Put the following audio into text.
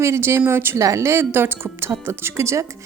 Vereceğim ölçülerle 4 kup tatlı çıkacak.